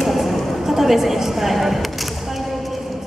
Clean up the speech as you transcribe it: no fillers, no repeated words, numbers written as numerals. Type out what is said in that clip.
察片部選手対北海道警察。